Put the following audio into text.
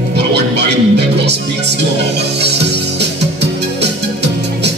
Powered by Negros Beats Club.